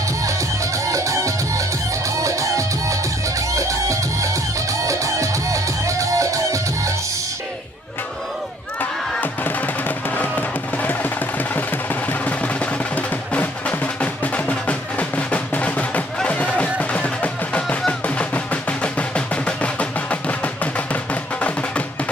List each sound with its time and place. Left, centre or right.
0.2 s music: right
9.2 s music: left